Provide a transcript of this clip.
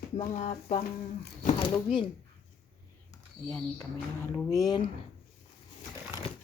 Mga pang Halloween. Ayan, yung kamay ng Halloween.